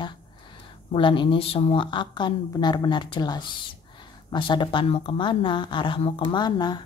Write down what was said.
Bulan ini semua akan benar-benar jelas. Masa depanmu kemana, arahmu kemana.